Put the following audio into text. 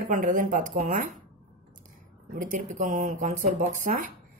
பண்ணுறதுன்னு பார்த்துக்கோங்க. இப்படி திருப்பிக்கோங்க உங்கள் கன்சோல் பாக்ஸை.